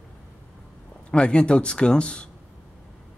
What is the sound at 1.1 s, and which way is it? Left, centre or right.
A man's voice, centre.